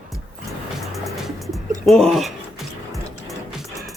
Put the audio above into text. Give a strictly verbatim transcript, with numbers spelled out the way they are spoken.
와.